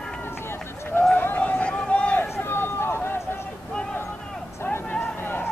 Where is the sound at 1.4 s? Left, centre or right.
Left.